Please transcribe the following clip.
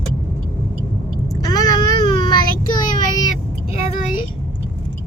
അമ്മ, നമ്മൾ മലയ്ക്ക് പോയ വഴി ഏത് വഴി?